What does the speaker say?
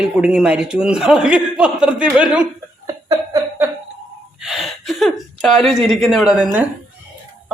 കുടുങ്ങി മരിച്ചു എന്ന് പത്രത്തിൽ വരും. ശാലു ചിരിക്കുന്ന ഇവിടെ നിന്ന്.